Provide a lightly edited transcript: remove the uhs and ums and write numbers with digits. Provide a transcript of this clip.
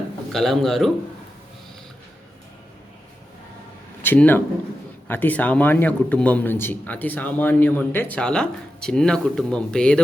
కలాం గారు చిన్న అతి సామాన్య కుటుంబం నుంచి, అతి సామాన్యం అంటే చాలా చిన్న కుటుంబం, పేద.